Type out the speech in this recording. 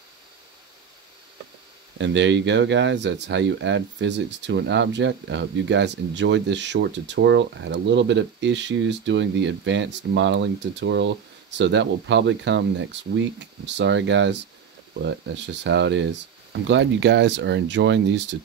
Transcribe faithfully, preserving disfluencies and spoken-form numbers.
And there you go, guys. That's how you add physics to an object. I hope you guys enjoyed this short tutorial. I had a little bit of issues doing the advanced modeling tutorial, so that will probably come next week. I'm sorry, guys, but that's just how it is. I'm glad you guys are enjoying these tutorials.